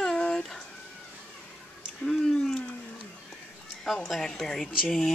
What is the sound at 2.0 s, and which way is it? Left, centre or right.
Speech, centre.